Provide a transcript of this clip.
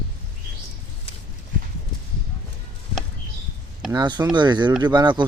না, সুন্দর হয়েছে রুটি বানা, খুব।